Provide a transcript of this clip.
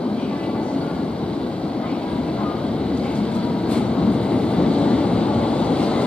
お願いいたします。